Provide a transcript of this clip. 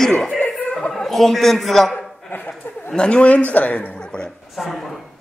るわ。コンテンツが。何を演じたらええねん、俺これ。